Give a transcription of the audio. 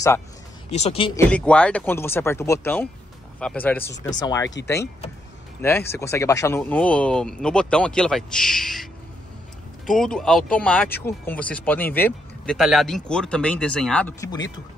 Isso aqui ele guarda quando você aperta o botão, apesar da suspensão ar que tem, né? Você consegue abaixar no botão aqui, ela vai tudo automático, como vocês podem ver, detalhado em couro também, desenhado, que bonito.